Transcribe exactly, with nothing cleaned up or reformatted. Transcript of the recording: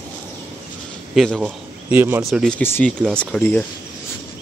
ये देखो, ये मर्सिडीज़ की सी क्लास खड़ी है।